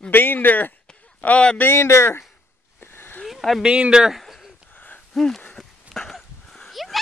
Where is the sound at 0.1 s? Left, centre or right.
Left.